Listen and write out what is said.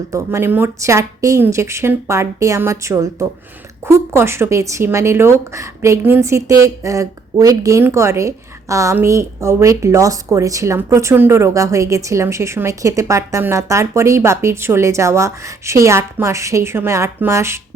মানে মোট 4টে injection per day আমার চলতো। খুব কষ্ট পেয়েছি। মানে লোক প্রেগনেন্সিতে ওয়েট গেইন করে, আমি ওয়েট লস করেছিলাম, প্রচণ্ড রোগা হয়ে গেছিলাম, সে সময় খেতে পারতাম না। তারপরেই বাপির চলে যাওয়া, সেই 8 মাস, সেই সময় 8 মাস।